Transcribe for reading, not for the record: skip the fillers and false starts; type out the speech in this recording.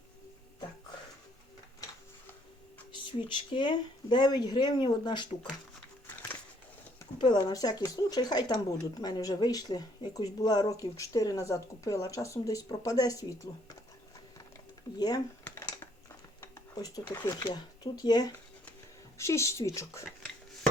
Так. Свічки 9 гривень одна штука. Купила на всякий случай, хай там будуть. У мене вже вийшли. Якось була років 4 назад купила. Часом десь пропаде світло. Є. Ось тут таких є. Тут є 6 свічок.